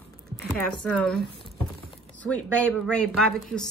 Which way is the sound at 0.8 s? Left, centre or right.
Centre.